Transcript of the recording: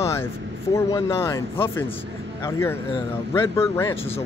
419 Puffins out here in Redbird Ranch. Is a